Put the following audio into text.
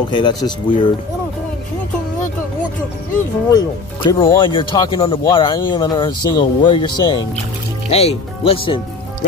Okay, that's just weird. Creeper 1, you're talking underwater. I don't even hear a single word you're saying. Hey, listen.